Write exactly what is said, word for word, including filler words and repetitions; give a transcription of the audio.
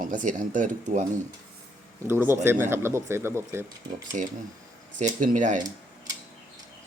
ของเกษตรฮันเตอร์ทุกตัวนี่ ดูระบบ safe นะครับ ระบบ safe ระบบ safe ระบบ safe นะ safe ขึ้นไม่ได้นะ